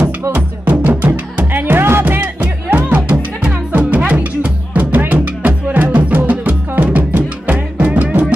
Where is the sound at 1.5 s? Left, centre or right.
Right.